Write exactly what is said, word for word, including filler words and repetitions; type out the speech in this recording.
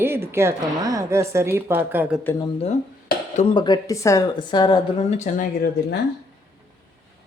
ಇದಕ್ಕೆ ಹಾಕೋಣ. ಆಗ ಸರಿ ಪಾಕ ಆಗುತ್ತೆ ನಮ್ಮದು. ತುಂಬ ಗಟ್ಟಿ ಸಾರು ಸಾರಾದ್ರೂ ಚೆನ್ನಾಗಿರೋದಿಲ್ಲ.